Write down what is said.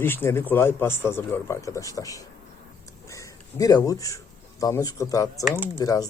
Vişneli kolay pasta hazırlıyorum arkadaşlar. Bir avuç damla çikolata attım. Biraz.